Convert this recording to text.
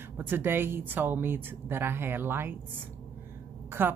But today he told me that I had lights, cup.